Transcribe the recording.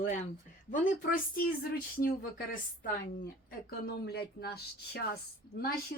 Вони прості й зручні у використанні, економлять наш час, наші